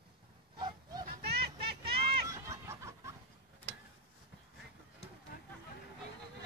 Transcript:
Come back, back, back!